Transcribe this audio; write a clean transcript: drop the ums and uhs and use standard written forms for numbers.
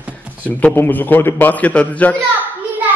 Şimdi topumuzu koyduk, basket atacak.